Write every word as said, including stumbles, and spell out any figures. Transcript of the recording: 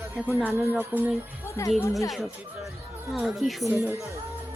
এখন নানান রকমের গেঞ্জি সব, কি সুন্দর।